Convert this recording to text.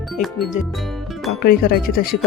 21 पाकळी करायची तशी.